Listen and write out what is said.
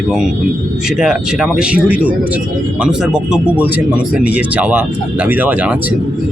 এবং সেটা আমাকে শিহরিত করছে। মানুষ তার বক্তব্য বলছেন, মানুষ তার নিজের চাওয়া দাবি দাওয়া জানাচ্ছেন।